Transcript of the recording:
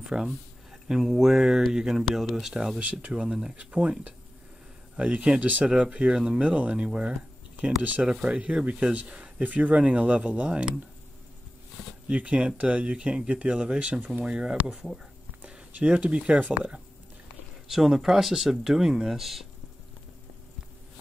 From and where you're going to be able to establish it to on the next point. You can't just set it up here in the middle anywhere. You can't just set up right here, because if you're running a level line, you can't get the elevation from where you're at before. So you have to be careful there. So in the process of doing this,